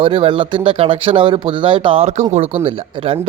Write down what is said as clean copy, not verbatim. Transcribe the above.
ഒരു വെള്ളത്തിന്റെ കണക്ഷൻ അവർ പുതുതായിട്ട് ആർക്കും കൊടുക്കുന്നില്ല. 2